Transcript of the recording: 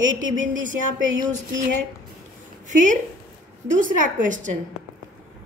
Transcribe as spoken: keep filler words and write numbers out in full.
Eighty बिंदीस यहाँ पे use की है। फिर दूसरा क्वेश्चन।